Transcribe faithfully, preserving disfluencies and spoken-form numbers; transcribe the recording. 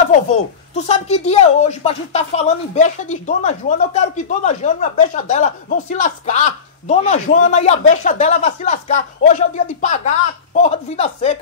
Vovô, tu sabe que dia é hoje pra gente tá falando em besta de Dona Joana? Eu quero que Dona Joana e a besta dela vão se lascar. Dona Joana e a besta dela vai se lascar. Hoje é o dia de pagar a porra de vida seca.